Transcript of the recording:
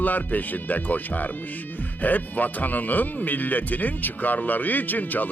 Peşinde koşarmış. Hep vatanının, milletinin çıkarları için çalışır.